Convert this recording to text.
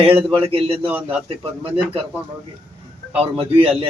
ಹೇಳಿದ ಬಳಿಕ ಇಲ್ಲಿಂದ ಒಂದು 10-20 ಮಂದಿನ ಕರ್ಕೊಂಡು ಹೋಗಿ ಅವ್ರ ಮದ್ವೆ ಅಲ್ಲೇ.